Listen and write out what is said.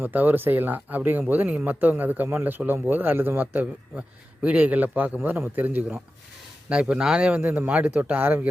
தவறு செய்யலாம் அப்படிங்கும்போது நீங்கள் மற்றவங்க அது கமெண்டில் சொல்லும்போது அல்லது மற்ற வீடியோக்களில் பார்க்கும்போது நம்ம தெரிஞ்சுக்கிறோம். நான் இப்போ நானே வந்து இந்த மாடி தோட்டம் ஆரம்பிக்கிற.